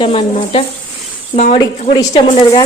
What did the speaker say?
అనమాట. మామిడికి కూడా ఇష్టం ఉండదు కానీ.